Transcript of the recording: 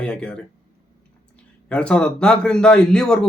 ಹಾಕಿದ್ದಾರೆ. 2014ರಿಂದ ಇಲ್ಲಿವರೆಗೂ.